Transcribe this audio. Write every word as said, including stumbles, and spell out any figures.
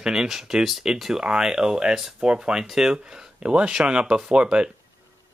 Been introduced into i O S four point two. It was showing up before, but